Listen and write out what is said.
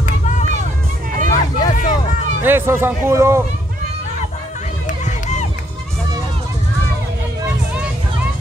Eso, Zancudo.